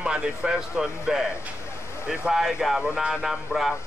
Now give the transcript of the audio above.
Manifesto nde ife anyị ga-alụ na Anambra.